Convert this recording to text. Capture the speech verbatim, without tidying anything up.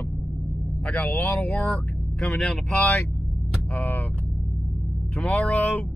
I got a lot of work coming down the pipe. Uh, tomorrow.